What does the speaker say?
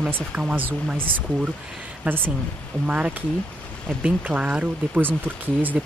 Começa a ficar um azul mais escuro, mas assim, o mar aqui é bem claro, depois um turquesa, depois